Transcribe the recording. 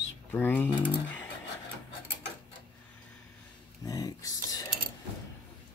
Spring. Next.